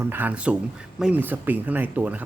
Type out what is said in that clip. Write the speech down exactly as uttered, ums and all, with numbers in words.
ทนทานสูง ไม่มีสปริงข้างในตัวนะครับ